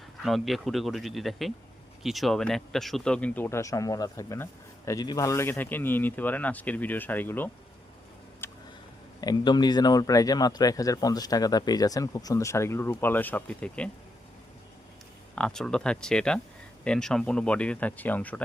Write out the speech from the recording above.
নখ দিয়ে কুটে কুটে যদি দেখে কিছু হবে না, একটা সুতাও কিন্তু ওঠার সম্ভাবনা থাকবে না। তাই যদি ভালো লেগে থাকে নিয়ে নিতে পারেন আজকের ভিডিও শাড়িগুলো একদম রিজনেবল প্রাইসে মাত্র 1050 টাকাতে পেয়ে যাচ্ছেন খুব সুন্দর শাড়িগুলো রূপালয় শপটি থেকে। আঁচলটা থাকছে এটা, দেন সম্পূর্ণ বডিতে থাকছে অংশটা।